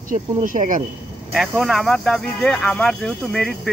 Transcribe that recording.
হচ্ছে 1511। এখন আমার দাবি যে আমার যেহেতু মেরিট।